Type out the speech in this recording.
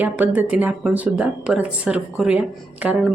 या पद्धतीने आपण सुद्धा परत सर्व करूया, कारण.